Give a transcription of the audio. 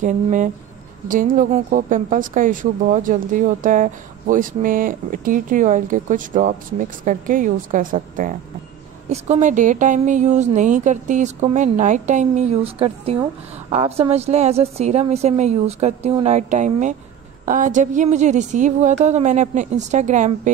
Skin में। जिन लोगों को पिंपल्स का इशू बहुत जल्दी होता है वो इसमें tea tree oil के कुछ ड्रॉप्स मिक्स करके यूज़ कर सकते हैं। इसको मैं डे टाइम में यूज़ नहीं करती, इसको मैं नाइट टाइम में यूज़ करती हूँ। आप समझ लें as a serum इसे मैं यूज़ करती हूँ नाइट टाइम में। जब ये मुझे रिसीव हुआ था तो मैंने अपने इंस्टाग्राम पे।